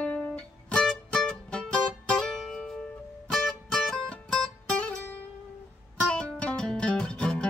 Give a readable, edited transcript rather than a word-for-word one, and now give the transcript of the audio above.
(no speech)